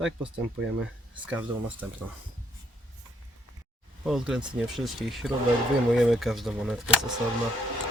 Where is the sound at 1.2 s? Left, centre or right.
Centre.